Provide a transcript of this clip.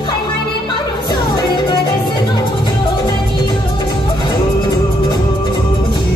હાય હાય રે મારું 16 વરસનું જોબનિયું.